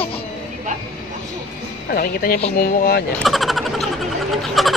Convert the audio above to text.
Ah, nakikita niya yung pagmumukha niya.